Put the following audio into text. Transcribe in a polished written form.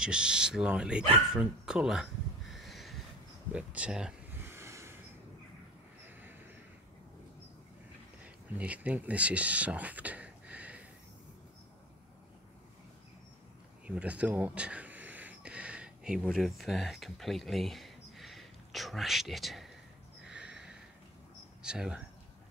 Just slightly different colour, but when you think this is soft, you would have thought he would have completely trashed it. So.